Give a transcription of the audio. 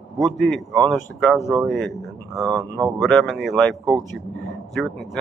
Budi, ono što kažu ovi novovremeni life coachi, životni.